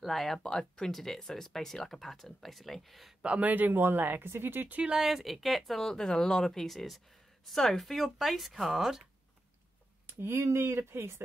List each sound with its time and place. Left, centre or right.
0.0 s speech: centre
0.4 s speech: centre
3.2 s speech: right
4.9 s speech: centre
10.0 s speech: right